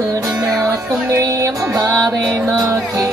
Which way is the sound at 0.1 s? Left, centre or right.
Right.